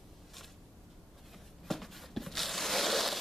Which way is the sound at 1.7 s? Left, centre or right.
Centre.